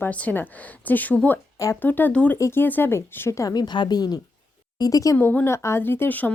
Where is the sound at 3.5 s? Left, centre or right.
Left.